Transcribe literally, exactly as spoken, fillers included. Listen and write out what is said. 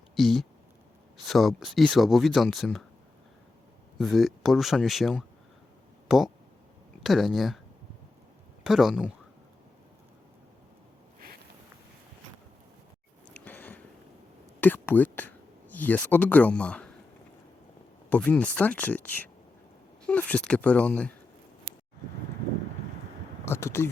i, słab- i słabowidzącym w poruszaniu się po terenie peronu. Tych płyt jest od groma. Powinny starczyć na wszystkie perony. A tutaj